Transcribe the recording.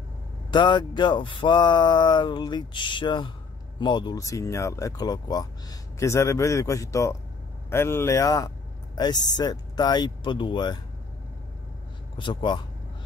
Tag Farlich Module Signal, eccolo qua, che sarebbe, vedete qua scritto LAS Type 2, questo qua.